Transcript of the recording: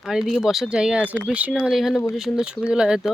আর এদিকে বসার জায়গা আছে, বৃষ্টি না হলে এখানে বসে সুন্দর ছবি তোলা যেত।